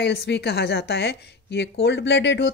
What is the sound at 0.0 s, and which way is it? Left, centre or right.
A woman's voice, left.